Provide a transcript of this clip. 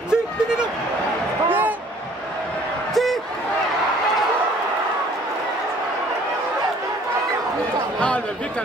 Sí, sí, no. Bien. Sí.